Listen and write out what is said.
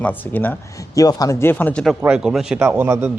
আছে কিনা, কিংবা যে ফার্নিচারটা ক্রয় করবেন সেটা ওনাদের।